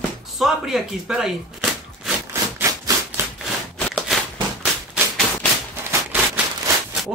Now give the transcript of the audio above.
Só abrir aqui, espera aí.